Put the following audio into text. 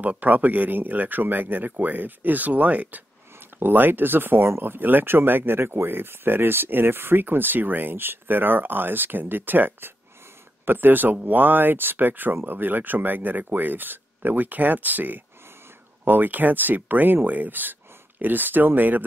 Of a propagating electromagnetic wave is light. Light is a form of electromagnetic wave that is in a frequency range that our eyes can detect. But there's a wide spectrum of electromagnetic waves that we can't see. While we can't see brain waves, it is still made of